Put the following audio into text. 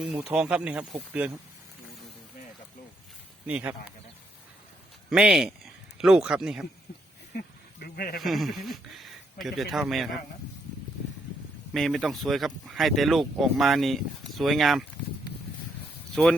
หมูทองครับนี่ครับ6 เดือนครับ ดูดูดูแม่กับลูก นี่ครับ ต่างกันนะ แม่ลูกครับนี่ครับ ดูแม่ เกือบจะเท่าแม่ครับ แม่ไม่ต้องสวยครับ ให้แต่ลูกออกมานี่สวยงาม ส่วน